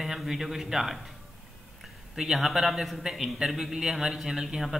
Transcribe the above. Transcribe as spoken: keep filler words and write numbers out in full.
हैं हम वीडियो को स्टार्ट। तो यहाँ पर आप देख सकते हैं इंटरव्यू के लिए हमारी चैनल की यहाँ पर।